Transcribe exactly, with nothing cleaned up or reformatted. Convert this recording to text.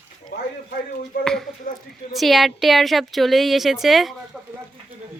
Chair টেয়ার সব চলেই এসেছে।